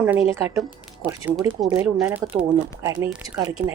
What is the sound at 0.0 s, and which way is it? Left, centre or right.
Speech, centre.